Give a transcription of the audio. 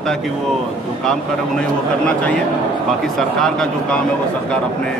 कि वो जो काम कर रहे हैं उन्हें वो करना चाहिए। बाकी सरकार का जो काम है वो सरकार अपने।